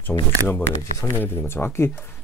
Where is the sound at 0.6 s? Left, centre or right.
Left.